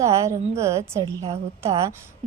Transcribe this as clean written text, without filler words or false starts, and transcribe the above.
रंग चढला होता.